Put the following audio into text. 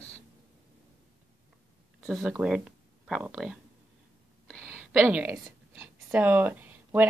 Does this look weird? Probably. But anyways, so what